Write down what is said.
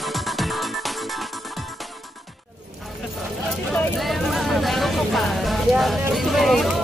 Yeah, meron pa.